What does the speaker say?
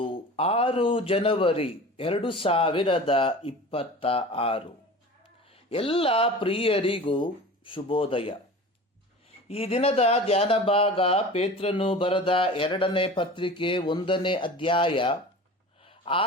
6 ಜನವರಿ 2026. ಎಲ್ಲ ಪ್ರಿಯರಿಗೂ ಶುಭೋದಯ. ಈ ದಿನದ ಧ್ಯಾನ ಭಾಗ ಪೇತ್ರನು ಬರೆದ ಎರಡನೇ ಪತ್ರಿಕೆ 1ನೇ ಅಧ್ಯಾಯ.